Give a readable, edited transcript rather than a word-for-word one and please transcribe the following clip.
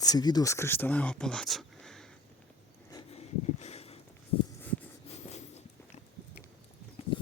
Це відео з Кришталевого палацу.